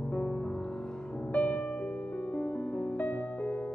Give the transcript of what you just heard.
(no speech)